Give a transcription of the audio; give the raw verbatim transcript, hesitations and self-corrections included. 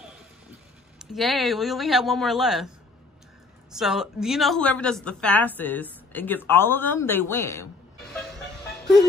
Yay, we only have one more left. So, you know, whoever does it the fastest and gets all of them, they win.